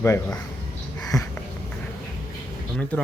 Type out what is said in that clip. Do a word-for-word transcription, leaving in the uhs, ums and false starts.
ભાઈ વાહ. મિત્રો.